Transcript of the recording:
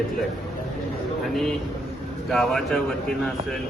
घेतलं आहे आणि गावाच्या वतीनं असेल.